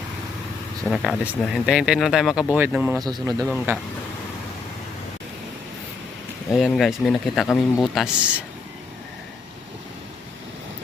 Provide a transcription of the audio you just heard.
So nakaalis na. Hintay-hintay na lang tayo makabuhid ng mga susunod na bangka. Ayan guys, may nakita kaming butas.